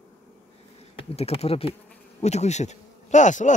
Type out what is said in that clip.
Uite că pără pe... Uite cum e. Lasă, lasă.